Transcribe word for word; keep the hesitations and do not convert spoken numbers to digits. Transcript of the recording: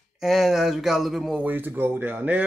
And as we got a little bit more ways to go down there.